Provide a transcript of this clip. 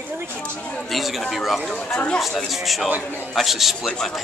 These are going to be rocked on the cruise, that is for sure. I actually split my